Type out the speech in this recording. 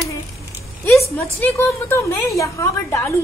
इस मछली को तो मैं यहाँ पर डालूंगा।